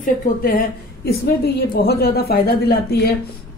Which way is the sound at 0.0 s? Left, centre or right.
Left.